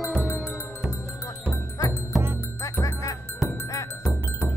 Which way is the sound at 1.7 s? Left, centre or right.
Left.